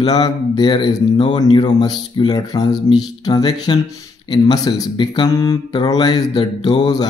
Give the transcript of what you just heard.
Block, there is no neuromuscular transaction in muscles become paralyzed. The dose.